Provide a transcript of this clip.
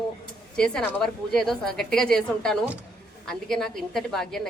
చేశాను అమ్మవారి పూజ ఏదో గట్టిగా చేసి ఉంటాను. అందుకే నాకు ఇంతటి భాగ్యం.